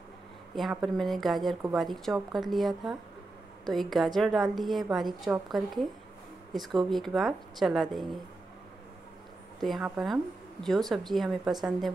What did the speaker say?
यहाँ पर मैंने गाजर को बारीक चॉप कर लिया था, तो एक गाजर डाल दी है बारीक चॉप करके। इसको भी एक बार चला देंगे। तो यहाँ पर हम जो सब्ज़ी हमें पसंद है।